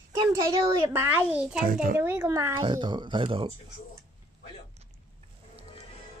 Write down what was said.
睇唔睇到馬兒？睇唔睇到呢個馬兒？睇到睇到。